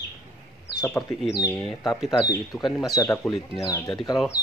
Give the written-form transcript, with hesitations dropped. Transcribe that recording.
Seperti ini, tapi tadi itu kan ini masih ada kulitnya. Jadi kalau